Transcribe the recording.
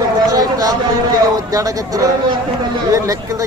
ಇಷ್ಟ ಆದ್ರೆ ಇಲ್ಲಿಗೆ ಒದ್ದಾಡಕತ್ತಾರ. ಏನ್ ಲೆಕ್ಕದ.